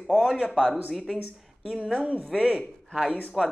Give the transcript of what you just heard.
Olha para os itens e não vê raiz quadrada.